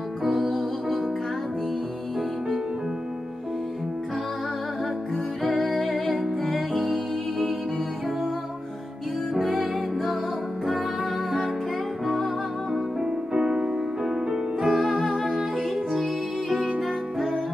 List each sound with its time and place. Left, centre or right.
0.2 s music: centre
5.4 s music: centre
9.4 s music: centre
13.0 s music: right
14.7 s music: centre